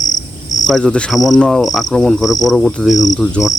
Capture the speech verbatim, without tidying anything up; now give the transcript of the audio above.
পোকায় যদি সামান্য আক্রমণ করে, পরবর্তীতে কিন্তু জ্বর।